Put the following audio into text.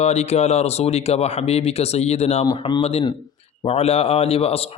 ബാരിക അലാ റസൂലിക വ ഹബീബിക സയ്യിദിന മുഹമ്മദിൻ വഅലാ ആലി.